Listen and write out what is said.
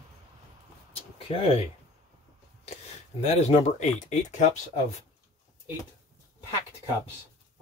Okay. And that is number 8. 8 cups of 8 packed cups.